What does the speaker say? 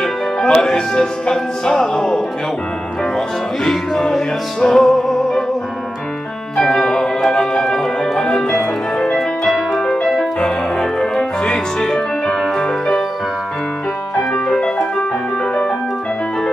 Pareces cansado que aún no ha salido el sol. La, la, la, la, la, la, la, la. Sí, sí.